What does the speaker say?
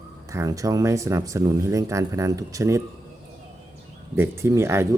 ทางช่องไม่สนับสนุนให้เล่นการพนันทุกชนิด เด็กที่มีอายุ